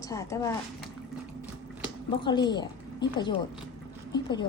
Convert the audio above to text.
ชาติ แต่ว่าบรอกโคลีอะมีประโยชน์ มีประโยชน์